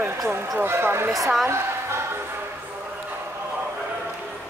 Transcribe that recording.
Draw from Nissan.